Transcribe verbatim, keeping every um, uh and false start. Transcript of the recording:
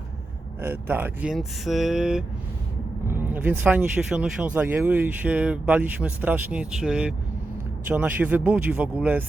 E, Tak, więc, y, mm, więc fajnie się Fionusią zajęły i się baliśmy strasznie, czy, czy ona się wybudzi w ogóle.